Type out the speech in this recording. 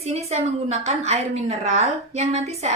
Di sini saya menggunakan air mineral yang nanti saya